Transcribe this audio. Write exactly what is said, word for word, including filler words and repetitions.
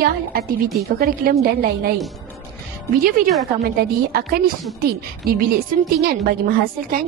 Aktiviti kokurikulum dan lain-lain. Video-video rakaman tadi akan disunting di bilik suntingan bagi menghasilkan.